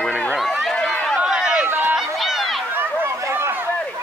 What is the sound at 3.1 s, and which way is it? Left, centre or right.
Run, right.